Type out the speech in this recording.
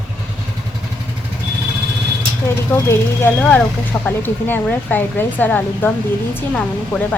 তো এদিকেও বেরিয়ে গেল। আর ওকে সকালে টিফিনে একবারে ফ্রাইড রাইস আর আলুর দম দিয়ে দিয়েছি, মামুনি করে।